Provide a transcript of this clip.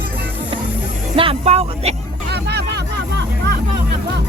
น้ำเปล่าก็เต็ม พ่อ พ่อ พ่อ พ่อ พ่อ พ่อ